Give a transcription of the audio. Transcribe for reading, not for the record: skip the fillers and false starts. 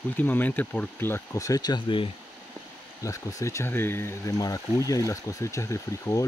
Últimamente por las cosechas de maracuya y las cosechas de frijol.